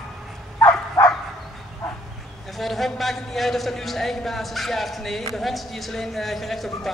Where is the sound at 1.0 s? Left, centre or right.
Left.